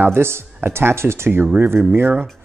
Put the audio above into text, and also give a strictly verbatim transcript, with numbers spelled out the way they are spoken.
Now this attaches to your rearview mirror.